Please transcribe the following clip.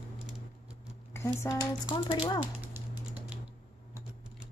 because it's going pretty well.